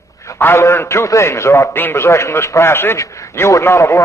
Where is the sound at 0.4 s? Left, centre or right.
Left.